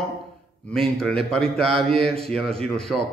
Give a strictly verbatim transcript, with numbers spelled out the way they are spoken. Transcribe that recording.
Mentre le paritarie, sia l'asilo Shock.